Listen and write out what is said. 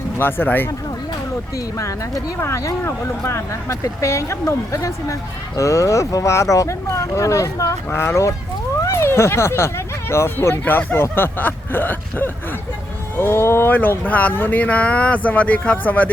ว่าซะได คันเฮาอีเอาโรตีมานะ เฮ็ดอีว่ายังเฮาบ่โรงพยาบาลนะ มันเป็นแป้งกับนมก็จังซี่นะ เออ บ่ว่าดอก แม่นบ่ เออ มาได้แม่นบ่ มาโลด โอ้ย FC เลยเนี่ย ขอบคุณครับผม โอ้ย โรงทานมื้อนี้นะ สวัสดีครับ สวัสดี